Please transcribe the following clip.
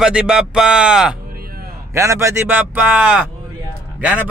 Ganapati Bappa, Ganapati Bappa, Ganapati.